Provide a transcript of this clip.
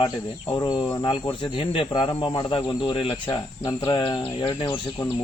ಇದೆ. ಅವರು 4 ವರ್ಷದ ಹಿಂದೆ ಪ್ರಾರಂಭ ಮಾಡಿದಾಗ 1.5 ಲಕ್ಷ, ನಂತರ ಎರಡನೇ ವರ್ಷಕ್ಕೆ ಒಂದು.